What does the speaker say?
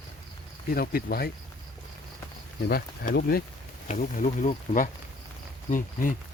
ที่เราปิดไว้ เห็นปะถ่ายรูปดิถ่ายรูปถ่ายรูปถ่ายรูปเห็นปะ นี่นี่